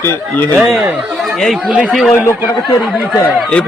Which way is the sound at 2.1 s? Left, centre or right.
Left.